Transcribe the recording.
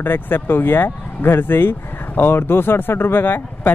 Order accept हो गया है घर से ही, और 268 रुपये का है।